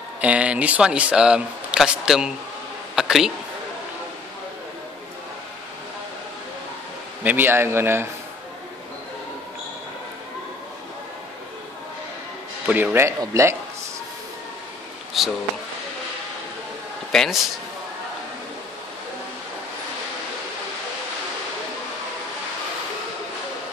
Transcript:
And this one is custom acrylic. Maybe I'm gonna put it red or black. So depends.